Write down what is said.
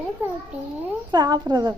சாப்பிட்றத.